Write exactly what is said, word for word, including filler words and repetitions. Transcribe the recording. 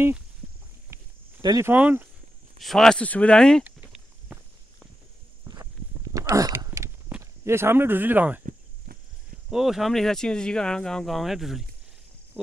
Telephone, स्वास्थ्य सुविधाएं। ये सामने ढुढुली गांव है, वो सामने हीरा सिंह जी का गांव गांव है ढुढुली।